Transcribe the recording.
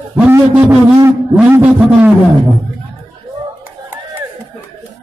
हम लोग का प्रोग्राम वहीं पर खत्म हो जाएगा।